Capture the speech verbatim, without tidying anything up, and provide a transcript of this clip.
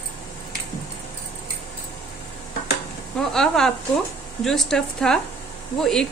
और अब आपको जो स्टफ था वो एक।